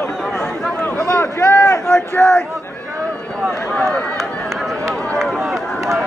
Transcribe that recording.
Come on, Jay! Come on, Jay!